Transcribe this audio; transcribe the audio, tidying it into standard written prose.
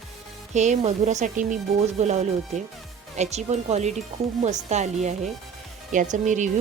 हे मधुरासाठी मी बोज बोलावले होते. याची पण क्वालिटी खूप मस्त आली आहे. याचं मी रिव्ह्यू.